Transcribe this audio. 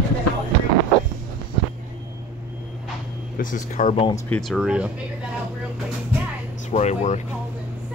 This is Carbone's Pizzeria. It's where I work.